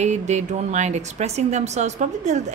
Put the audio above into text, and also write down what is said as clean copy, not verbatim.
They don't mind expressing themselves. Probably they'll